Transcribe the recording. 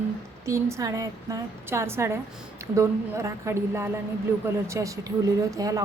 तीन साड्या आहेत ना, चार साड्या, दोन राखाडी, लाल आणि ब्ल्यू कलरचे असे ठेवलेले होते. ह्या.